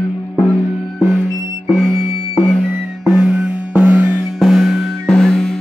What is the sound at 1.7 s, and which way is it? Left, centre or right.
Music, centre.